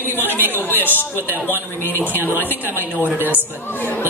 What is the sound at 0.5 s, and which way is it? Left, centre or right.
Chatter, left.